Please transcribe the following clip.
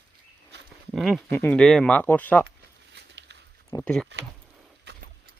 রে মাকড়সা অতিরিক্ত।